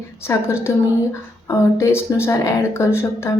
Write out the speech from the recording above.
साखर तुम्ही टेस्टनुसार ॲड करू शकता.